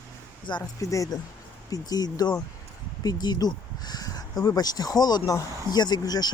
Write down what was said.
Зараз підійду. Вибачте, холодно, язик вже.